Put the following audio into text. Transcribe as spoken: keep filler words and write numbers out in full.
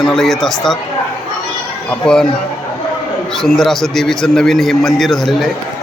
येत असतात. आपण सुंदर असं देवीचं नवीन हे मंदिर झालेलं आहे.